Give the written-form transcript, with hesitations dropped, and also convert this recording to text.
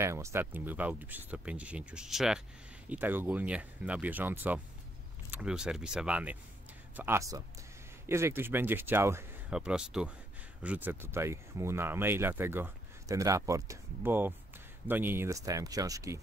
Ostatni był w Audi przy 153 i tak ogólnie na bieżąco był serwisowany w ASO. Jeżeli ktoś będzie chciał, po prostu wrzucę tutaj mu na maila ten raport, bo do niej nie dostałem książki.